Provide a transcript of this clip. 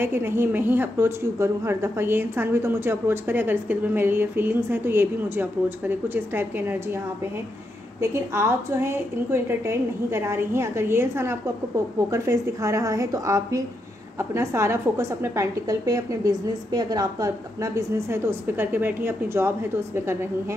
कि नहीं, मैं ही अप्रोच क्यों करूँ हर दफ़ा, ये इंसान भी तो मुझे अप्रोच करे, अगर इसके दिल में मेरे लिए फीलिंग्स हैं तो ये भी मुझे अप्रोच करे। कुछ इस टाइप की एनर्जी यहाँ पे है। लेकिन आप जो है इनको एंटरटेन नहीं करा रही हैं। अगर ये इंसान आपको पोकर फेस दिखा रहा है तो आप भी अपना सारा फोकस अपने पेंटिकल पे, अपने बिजनेस पे, अगर आपका अपना बिजनेस है तो उस पर करके बैठी हैं, अपनी जॉब है तो उस पर कर रही हैं।